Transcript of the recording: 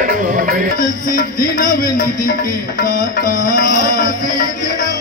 सिद्धि नव निधि के दाता।